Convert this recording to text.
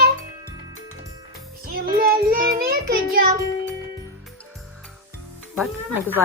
Şimdi ellerimi yıkayacağım. Bak ne güzel.